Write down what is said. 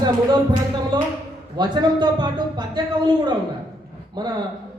ముధోల్ ప్రాంతంలో వచనంతో పాటు పద్య కవులు కూడా ఉన్నారు. మన